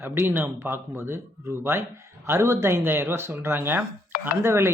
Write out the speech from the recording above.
அப்படின்னு நாம் பார்க்கும்போது ரூபாய் 65,000 ரூபா சொல்கிறாங்க. அந்த விலை.